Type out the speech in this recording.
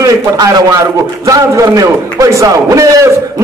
पठाएर उहाँहरूको जाँच गर्ने हो। पैसा हुने होस्।